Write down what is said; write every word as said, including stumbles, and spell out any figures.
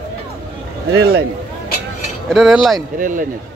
Rail line. এটা rail line, rail লাইনের।